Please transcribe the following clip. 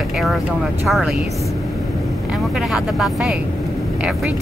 Arizona Charlie's, and we're going to have the buffet. Every